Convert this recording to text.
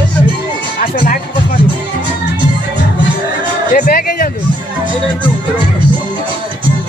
ଆସ, light focus ମାରିବ। ଏ back ହେଇଯାଆନ୍ତୁ।